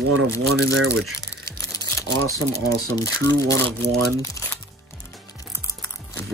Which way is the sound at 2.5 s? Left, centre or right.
Centre.